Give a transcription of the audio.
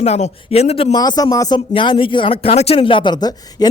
ആണോ? എന്നിട്ട് മാസം മാസം എനിക്ക് കണക്ഷൻ ഇല്ലാത്തടത്ത്.